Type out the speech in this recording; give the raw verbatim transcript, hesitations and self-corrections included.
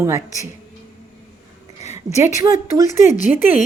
গোঙাচ্ছে। জেঠিমা তুলতে যেতেই।